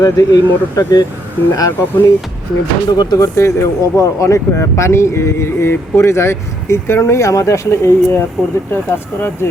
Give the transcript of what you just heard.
যে এই মোটরটাকে আর কখনোই বন্ধ করতে করতে অনেক পানি পড়ে যায়। এই কারণেই আমাদের আসলে এই প্রজেক্টটা কাজ করার যে।